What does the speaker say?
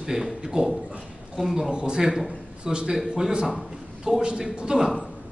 ていこう。今度の補正と、そして本予算通していくことが。